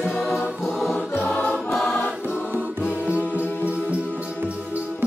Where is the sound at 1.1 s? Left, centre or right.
Left.